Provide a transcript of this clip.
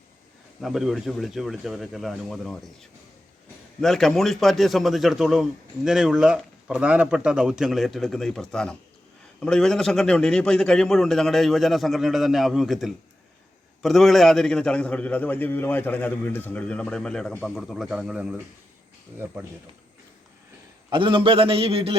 Number വിളിച്ചവരൊക്കെല്ലാം അനുമോദനം അറിയിച്ചു. എന്നാൽ communist പാർട്ടിയെ സംബന്ധിച്ചിടത്തോളം ഇങ്ങനെയുള്ള പ്രധാനപ്പെട്ട ദൗത്യങ്ങൾ ഏറ്റെടുക്കുന്ന ഈ പ്രസ്ഥാനം, നമ്മുടെ യുവജന സംഘടനയുണ്ട്. ഇനിയിപ്പോൾ ഇത് കഴിയുമ്പോഴുണ്ട് ഞങ്ങളുടെ യുവജന സംഘടനയുടെ തന്നെ ആഭിമുഖ്യത്തിൽ പ്രതിഭകളെ ആദരിക്കുന്ന ചടങ്ങ് സംഘടിപ്പിച്ചിട്ടുണ്ട്. അത് വലിയ വിപുലമായ ചടങ്ങ്, അതും വീണ്ടും സംഘടിപ്പിച്ചിട്ടുണ്ട്. നമ്മുടെ MLA അടക്കം പങ്കെടുത്തുള്ള ചടങ്ങുകൾ ഞങ്ങൾ ഏർപ്പാട് ചെയ്തിട്ടുണ്ട്. അതിനു മുമ്പേ തന്നെ ഈ വീട്ടിൽ.